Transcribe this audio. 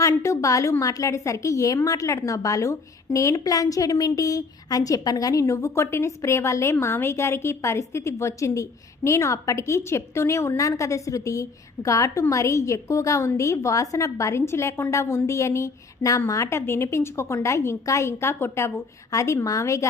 అంటూ బాలు మాట్లాడేసరికి, ఏం మాట్లాడుతున్నావు బాలు, నేను ప్లాన్ చేయడం ఏంటి అని చెప్పాను. కానీ నువ్వు కొట్టిన స్ప్రే వల్లే మామయ్య గారికి పరిస్థితి వచ్చింది. నేను అప్పటికీ చెప్తూనే ఉన్నాను కదా శృతి, ఘాటు మరీ ఎక్కువగా ఉంది, వాసన భరించలేకుండా ఉంది అని. నా మాట వినిపించుకోకుండా ఇంకా ఇంకా కొట్టావు. అది మామయ్య.